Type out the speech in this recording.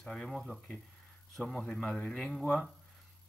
Sabemos los que somos de madrelengua.